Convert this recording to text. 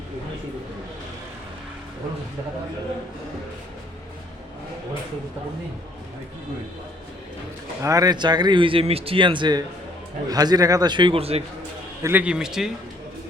আরে চাকরি হয়েছে, মিষ্টি আনছে, হাজিরা খাতা সই করছে। এগুলো কি মিষ্টি?